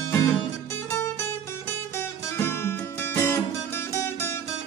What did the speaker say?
(no speech)